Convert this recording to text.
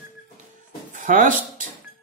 First.